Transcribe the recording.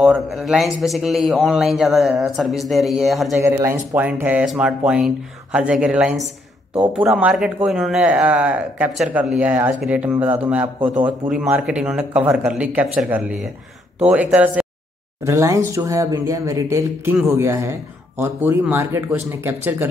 और Reliance basically online ज़्यादा service दे रही है, हर जगह रिलायंस पॉइंट है, स्मार्ट पॉइंट, हर जगह रिलायंस। तो पूरा मार्केट को इन्होंने कैप्चर कर लिया है। आज के डेट में बता दूं मैं आपको, तो पूरी मार्केट इन्होंने कवर कर ली, कैप्चर कर ली है। तो एक तरह से रिलायंस जो है अब इंडिया में रिटेल किंग हो गया है और पूरी मार्केट को इसने कैप्चर कर।